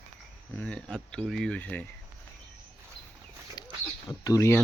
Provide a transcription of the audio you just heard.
અને આ તુરિયું છે. આ તુરિયા.